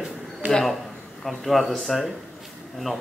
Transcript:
And open. Come to other side and open.